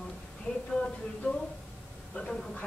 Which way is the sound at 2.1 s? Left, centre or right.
Centre.